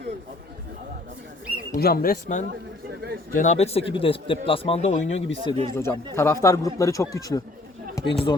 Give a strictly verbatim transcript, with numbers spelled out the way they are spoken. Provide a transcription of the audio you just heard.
Hocam resmen Cenabet ekibi de deplasmanda oynuyor gibi hissediyoruz hocam. Taraftar grupları çok güçlü. Birinci.